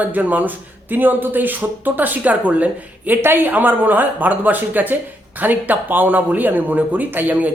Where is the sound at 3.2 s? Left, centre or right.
Right.